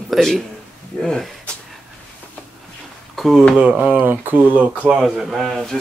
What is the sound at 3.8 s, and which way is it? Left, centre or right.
Speech, right.